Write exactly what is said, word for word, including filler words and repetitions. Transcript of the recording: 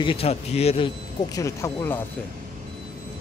지게차 뒤에를 꼭지를 타고 올라왔어요.